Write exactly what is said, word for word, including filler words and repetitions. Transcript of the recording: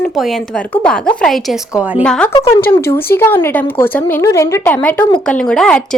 పోయేంత వరకు బాగా ఫ్రై చేసుకోవాలి. నాకు కొంచెం జ్యూసీగా ఉండటం కోసం నేను రెండు టమాటో ముక్కల్ని కూడా యాడ్.